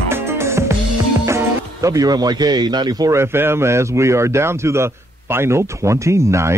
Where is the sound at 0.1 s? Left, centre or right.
Right.